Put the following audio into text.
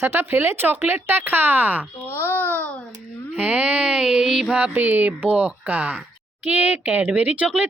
সেটা ফেলে চকলেটটা খা। ও। হ্যাঁ, এইভাবে বকা। কে ক্যাডবেরি চকলেট।